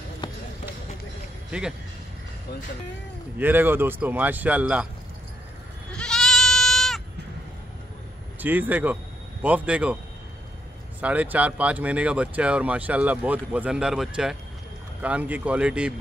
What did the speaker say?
ठीक है, ये देखो दोस्तों माशाल्लाह चीज़ देखो, बफ देखो, 4.5-5 महीने का बच्चा है और माशाल्लाह बहुत वज़नदार बच्चा है। कान की क्वालिटी।